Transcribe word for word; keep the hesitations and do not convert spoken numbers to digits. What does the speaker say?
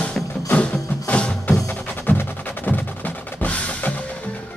(no speech)